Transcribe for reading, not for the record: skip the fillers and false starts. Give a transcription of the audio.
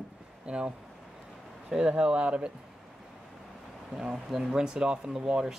You know, spray the hell out of it. You know, then rinse it off in the water.